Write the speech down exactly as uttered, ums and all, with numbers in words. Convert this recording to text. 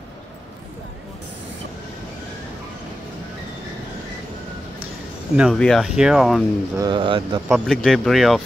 Now we are here on the, at the public library of